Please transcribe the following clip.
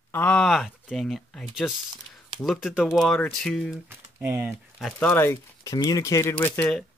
Ah, dang it. I just looked at the water too, and I thought I communicated with it.